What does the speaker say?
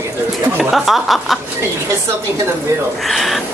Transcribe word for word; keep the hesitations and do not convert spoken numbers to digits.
You get something in the middle.